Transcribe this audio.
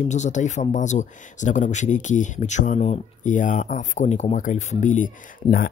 Timu za taifa ambazo zinakwenda kushiriki michuano ya AFCON kwa mwaka 2000 na